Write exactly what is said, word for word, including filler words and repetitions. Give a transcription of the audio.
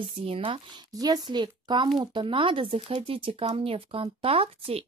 Магазина. Если кому-то надо, заходите ко мне ВКонтакте.